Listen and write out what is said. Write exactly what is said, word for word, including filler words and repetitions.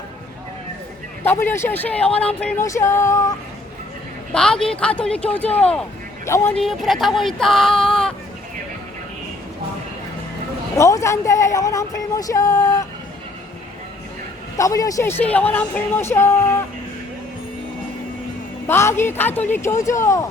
더블유씨씨 영원한 불모셔. 마귀 가톨릭 교주 영원히 불에 타고 있다. 로잔대회 영원한 불모셔. 더블유씨씨 영원한 불모셔. 마귀 가톨릭 교주.